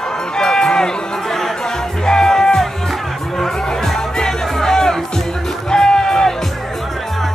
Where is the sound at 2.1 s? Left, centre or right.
Centre.